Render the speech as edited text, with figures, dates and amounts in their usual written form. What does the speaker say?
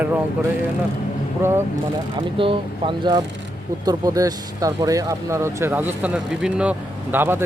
রং করে এখানে পুরো, মানে আমি তো পাঞ্জাব, উত্তরপ্রদেশ, তারপরে আপনার হচ্ছে রাজস্থানের বিভিন্ন ধাবাতে।